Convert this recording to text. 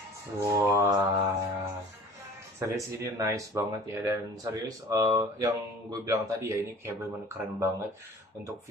Wah, serius ini nice banget ya. Dan serius, yang gue bilang tadi ya, ini kayak bener-bener keren banget untuk.